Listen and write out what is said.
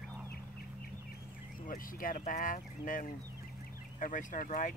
So what, she got a bath and then everybody started riding?